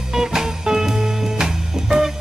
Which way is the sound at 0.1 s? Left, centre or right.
Centre.